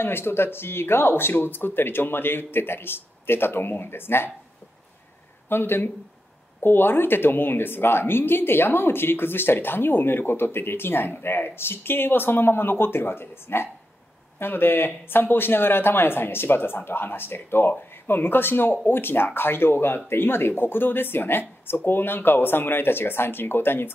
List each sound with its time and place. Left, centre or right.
0.0 s speech: left
5.5 s speech: left